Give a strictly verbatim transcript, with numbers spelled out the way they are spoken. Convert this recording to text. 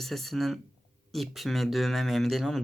Elbisesinin ip mi düğme mi emin değilim ama.